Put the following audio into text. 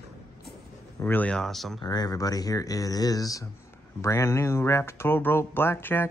Really awesome. All right, everybody, here it is. Brand new wrapped Probolt Blackjack.